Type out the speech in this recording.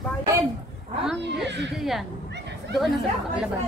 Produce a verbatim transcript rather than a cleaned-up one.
Ah, hindi, video yan. Doon na sa labas.